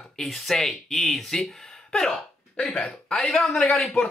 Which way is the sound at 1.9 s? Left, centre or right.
Centre.